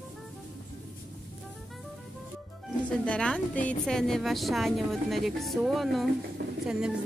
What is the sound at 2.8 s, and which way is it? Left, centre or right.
A woman's voice, centre.